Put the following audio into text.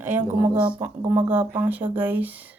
Ayan, gumagapang, gumagapang siya, guys.